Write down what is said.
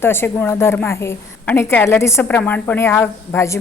असे गुणधर्म आहे आणि कॅलरीचं प्रमाण पण ह्या भाजी.